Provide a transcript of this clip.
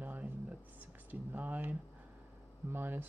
9, that's 69 minus.